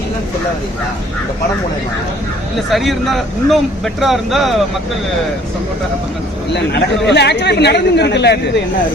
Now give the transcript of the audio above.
இல்லைன்னு சொல்ல வரீங்களா இந்த படம் மூலயமா? இல்ல, சரி இருந்தா இன்னும் பெட்டரா இருந்தா மக்கள் சப்போர்ட்டா இருப்பாங்கன்னு சொல்லுவாங்க. இல்ல, நடக்குது. இல்ல, ஆக்சுவலா இப்ப நடந்துங்க இருக்குல்ல அது. என்ன?